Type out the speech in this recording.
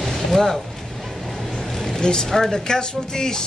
Wow. These are the casualties.